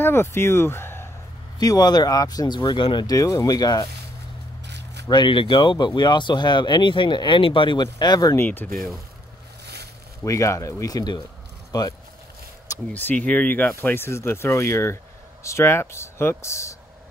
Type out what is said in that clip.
Have a few other options we're gonna do, and we got ready to go, but we also have anything that anybody would ever need to do. We got it, we can do it. But you see here, you got places to throw your straps, hooks.